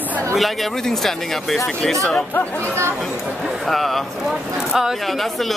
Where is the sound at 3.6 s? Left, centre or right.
Centre.